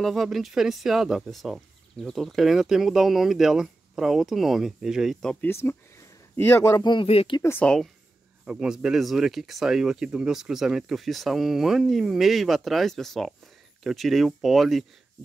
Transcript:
Ela vai abrindo diferenciada, ó, pessoal. Eu já tô querendo até mudar o nome dela para outro nome. Veja aí, topíssima. E agora vamos ver aqui, pessoal, algumas belezuras aqui que saiu aqui dos meus cruzamentos que eu fiz há um ano e meio atrás, pessoal. Que eu tirei o poli.